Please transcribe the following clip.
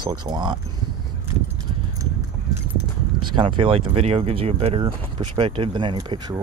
Looks a lot. Just kind of feel like the video gives you a better perspective than any picture.